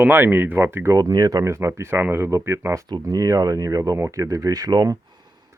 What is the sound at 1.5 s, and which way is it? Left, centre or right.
Speech, right.